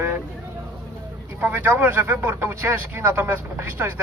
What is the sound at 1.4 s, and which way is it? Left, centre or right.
Speech, right.